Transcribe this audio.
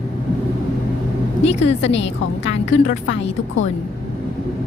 นี่คือเสน่ห์ของการขึ้นรถไฟทุกคน